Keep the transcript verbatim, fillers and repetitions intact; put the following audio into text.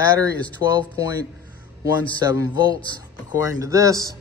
Battery is twelve point one seven volts according to this.